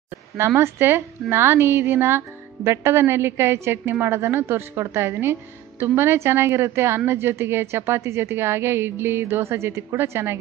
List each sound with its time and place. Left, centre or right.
0.6 s a woman's voice: right